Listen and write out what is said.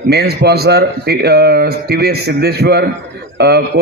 Main sponsor TVS Siddheshwar.